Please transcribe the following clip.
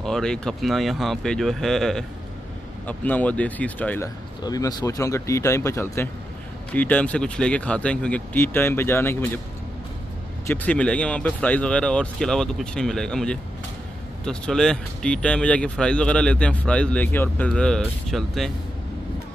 और एक अपना यहाँ पे जो है अपना वो देसी स्टाइल है। तो अभी मैं सोच रहा हूँ कि टी टाइम पर चलते हैं, टी टाइम से कुछ लेके खाते हैं, क्योंकि टी टाइम पे जाने के मुझे चिप्स ही मिलेंगे वहाँ पे, फ्राइज़ वगैरह, और उसके अलावा तो कुछ नहीं मिलेगा मुझे। तो चले टी टाइम में जाके फ्राइज़ वगैरह लेते हैं, फ्राइज़ लेके और फिर चलते हैं।